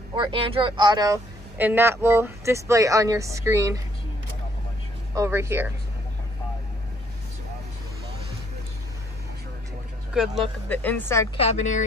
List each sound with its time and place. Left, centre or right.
0.1 s speech: centre
5.1 s speech: centre
10.1 s speech: centre
11.3 s a woman's voice: left